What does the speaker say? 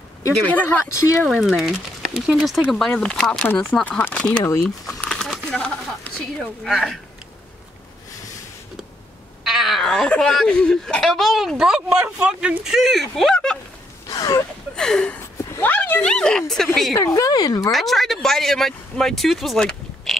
You have to get a hot Cheeto in there. You can't just take a bite of the popcorn that's not hot Cheeto-y. That's not hot Cheeto-y. Ow. It almost broke my fucking teeth. What? Why would you do that to me? They're good, bro. I tried to bite it and my tooth was like.